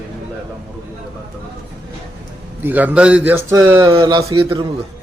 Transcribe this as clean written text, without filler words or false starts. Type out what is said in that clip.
ಏನಿಲ್ಲ, ಎಲ್ಲ ಮುರಿದು ಎಲ್ಲ ತೆಗೆದು. ಈಗ ಅಂದಾಜು ಎಷ್ಟು ಲಾಸ್ ಆಗೈತ್ರಿ ನಿಮ್ದು?